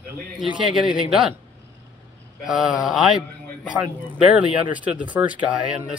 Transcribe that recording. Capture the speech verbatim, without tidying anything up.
You can't get anything done. Uh, I, I barely understood the first guy, and the